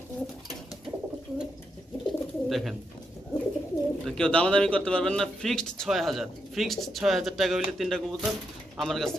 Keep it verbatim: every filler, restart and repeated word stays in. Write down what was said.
দেখেন, তো কেউ দামাদামি করতে পারবেন না, ফিক্সড ছয় হাজার, ফিক্সড ছয় হাজার টাকা হইলে তিনটা কবুতর আমার কাছ।